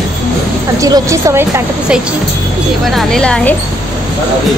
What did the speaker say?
आमची रोजची सवय ताटं पुसायची. जेवण आलेलं आहे.